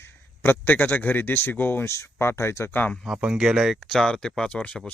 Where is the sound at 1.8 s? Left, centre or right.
Left.